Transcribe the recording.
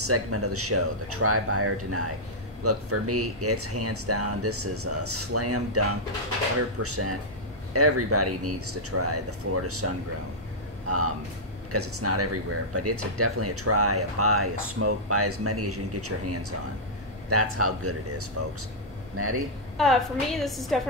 Segment of the show, the try, buy, or deny. Look, for me, it's hands down. This is a slam dunk, 100%. Everybody needs to try the Florida Sungrown because it's not everywhere. But it's definitely a try, a buy, a smoke. Buy as many as you can get your hands on. That's how good it is, folks. Maddie? For me, this is definitely